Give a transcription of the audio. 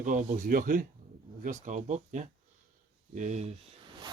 Obok z Wiochy, wioska obok, nie?